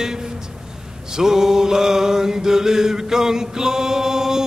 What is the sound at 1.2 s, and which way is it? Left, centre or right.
Chant, centre.